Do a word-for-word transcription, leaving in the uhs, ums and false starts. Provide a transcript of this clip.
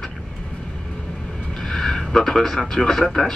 Votre ceinture s'attache.